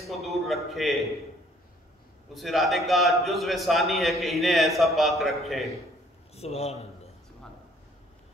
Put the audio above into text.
को दूर रखे। उस इरादे का जुज़्व सानी है कि इन्हें ऐसा पाक रखे। सुभान अल्लाह।